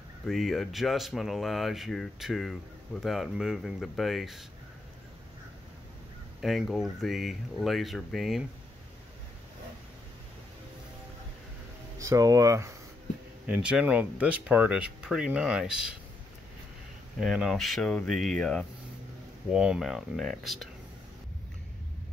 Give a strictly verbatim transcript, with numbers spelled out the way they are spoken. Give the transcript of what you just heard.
The adjustment allows you to, without moving the base, angle the laser beam. So uh, in general, this part is pretty nice. And I'll show the uh, wall mount next.